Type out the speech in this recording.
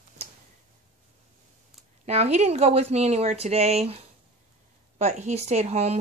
Now, he didn't go with me anywhere today, but he stayed home.